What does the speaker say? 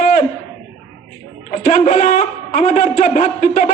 শৃঙ্খলা, আমাদের যে ভ্রাতৃত্ব।